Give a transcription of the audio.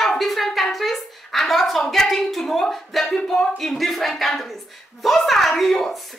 Of different countries and also getting to know the people in different countries. Those are reals.